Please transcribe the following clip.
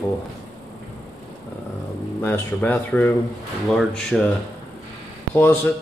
Master bathroom, large closet.